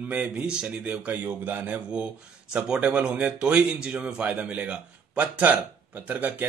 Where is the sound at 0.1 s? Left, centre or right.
Right.